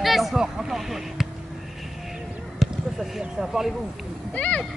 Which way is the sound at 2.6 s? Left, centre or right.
Centre.